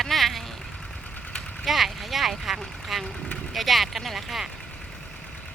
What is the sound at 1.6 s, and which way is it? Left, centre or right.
Speech, centre.